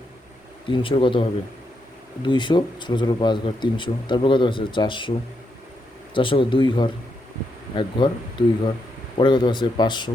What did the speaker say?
300 কত হবে? 200, ছোটো ছোটো 5 ঘর 300। তারপর কত আছে? 400, 400 দুই ঘর, এক ঘর দুই ঘর। পরে কত আছে? 500।